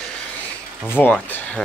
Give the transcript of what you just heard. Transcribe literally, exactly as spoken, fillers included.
Вот.